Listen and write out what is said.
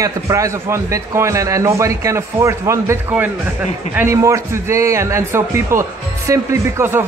At the price of one Bitcoin, and nobody can afford one Bitcoin anymore today, and so people, simply because of